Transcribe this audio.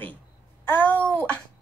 Oh.